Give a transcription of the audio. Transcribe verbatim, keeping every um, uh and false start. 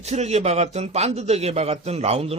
틀하게 박았든 반듯하게 박았든 라운드는.